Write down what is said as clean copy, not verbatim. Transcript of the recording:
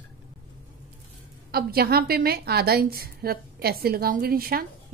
अब यहाँ पे मैं आधा इंच ऐसे लगाऊंगी निशान।